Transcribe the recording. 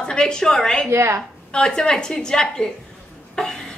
To make sure, right? Yeah. Oh, it's in my jean jacket.